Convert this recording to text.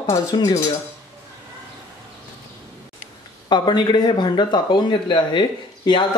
भाजून घेऊया. आपण इकडे हे भांडं तापवून घेतले आहे. यात.